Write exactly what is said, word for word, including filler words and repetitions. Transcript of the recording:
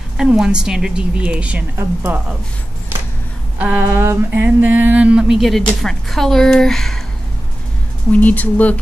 and one standard deviation above. Um, and then let me get a different color. We need to look